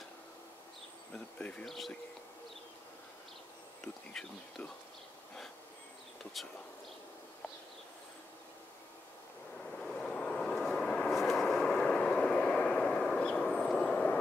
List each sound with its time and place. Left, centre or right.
1.1 s speech: centre
1.7 s speech: centre
3.8 s speech: centre
6.4 s speech: centre
9.6 s vehicle: centre